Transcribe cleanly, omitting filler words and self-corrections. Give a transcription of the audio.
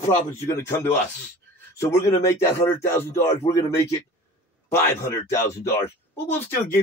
Profits are going to come to us. So we're going to make that $100,000. We're going to make it $500,000. But we'll still give